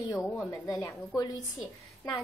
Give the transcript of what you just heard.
有我们的两个过滤器。那。